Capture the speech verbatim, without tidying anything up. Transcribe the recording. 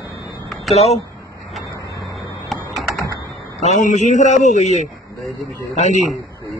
चलाओ। हाँ, हूँ मशीन खराब हो गई है। नहीं जी, मशीन। हाँ जी।